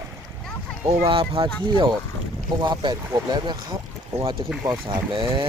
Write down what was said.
โอวาพาเที่ยว โอวา8 ขวบแล้วนะครับ โอวาจะขึ้นป.3 แล้